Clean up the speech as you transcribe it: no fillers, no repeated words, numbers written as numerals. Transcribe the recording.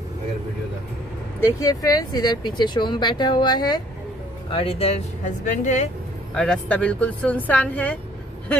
देखिए फ्रेंड्स, इधर पीछे सोम बैठा हुआ है और इधर हस्बैंड है और रास्ता बिल्कुल सुनसान है।